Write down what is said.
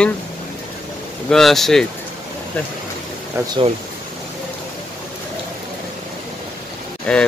We're gonna see it. That's all.